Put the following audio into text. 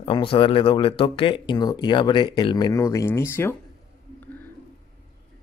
Vamos a darle doble toque y abre el menú de inicio.